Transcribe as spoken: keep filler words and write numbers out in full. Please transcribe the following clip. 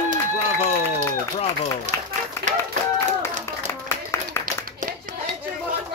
Bravo, bravo.